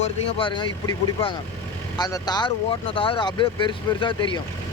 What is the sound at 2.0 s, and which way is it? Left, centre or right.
Speech, centre.